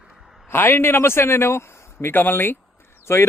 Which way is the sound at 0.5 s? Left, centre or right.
Left.